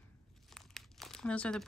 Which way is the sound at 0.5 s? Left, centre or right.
Centre.